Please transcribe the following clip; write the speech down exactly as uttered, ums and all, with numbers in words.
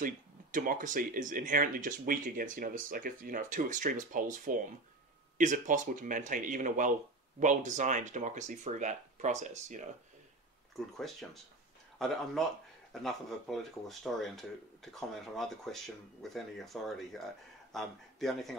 Democracy is inherently just weak against, you know, this, like if, you know, if two extremist poles form, is it possible to maintain even a well, well-designed democracy through that process, you know? Good questions. I I'm not enough of a political historian to, to comment on either question with any authority. Uh, um, the only thing